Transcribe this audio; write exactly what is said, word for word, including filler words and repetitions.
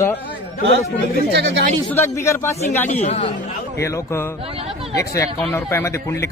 तुमच्या गाडी सुद्धा बिगर पासिंग गाडी आहे. हे लोक एकशे एक्कावन्न रुपयामध्ये पुंडलिक.